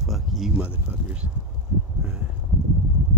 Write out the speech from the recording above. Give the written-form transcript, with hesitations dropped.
Fuck you, motherfuckers. Right.